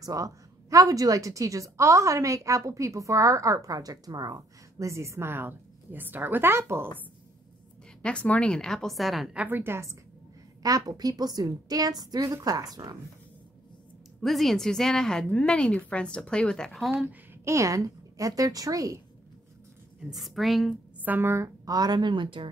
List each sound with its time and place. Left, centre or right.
0.0 s a woman's voice: right
8.0 s a woman's voice: centre
9.3 s a woman's voice: centre
9.6 s a woman's voice: right
10.6 s a woman's voice: right
14.2 s a woman's voice: centre
17.0 s a woman's voice: right
17.5 s a woman's voice: right
20.0 s a woman's voice: centre
21.0 s speech: right
21.6 s speech: right